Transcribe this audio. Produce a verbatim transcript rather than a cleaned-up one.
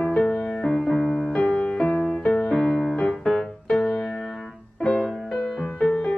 (no speech)